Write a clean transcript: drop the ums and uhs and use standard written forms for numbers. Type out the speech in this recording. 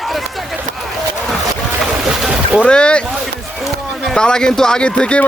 ওরে, তারা কিন্তু আগে থেকে।